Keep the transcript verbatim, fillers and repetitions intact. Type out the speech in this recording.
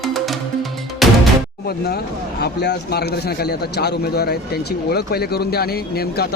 मधनं आपल्या मार्गदर्शनाखाली आता चार उमेदवार आहेत, त्यांची ओळख पहिले करून द्या आणि नेमकं आता.